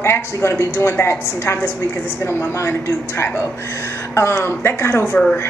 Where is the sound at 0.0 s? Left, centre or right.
Left.